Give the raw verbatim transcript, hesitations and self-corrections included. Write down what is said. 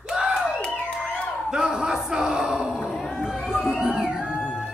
The Hustle!